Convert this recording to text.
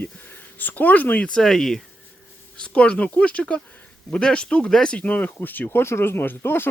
З кожного кущика буде штук 10 нових кущів. Хочу розмножити. Того, що